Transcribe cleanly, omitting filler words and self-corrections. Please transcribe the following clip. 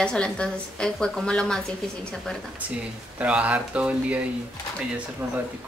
Sola, entonces fue como lo más difícil, ¿se acuerdan? Sí, trabajar todo el día y ella hacer un ratico.